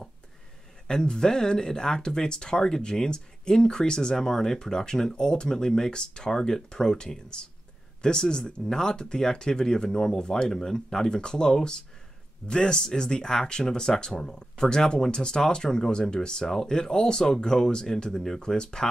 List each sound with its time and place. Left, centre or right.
0.8 s speech: centre